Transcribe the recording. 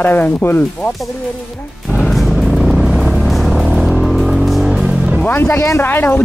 रहा है फुल। बहुत तगड़ी हो रही है ना। Once again ride हो।